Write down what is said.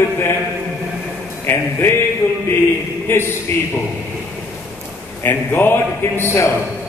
With them, and they will be his people. And God himself